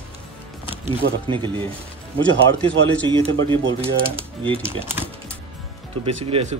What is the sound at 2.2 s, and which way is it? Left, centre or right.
Speech, centre.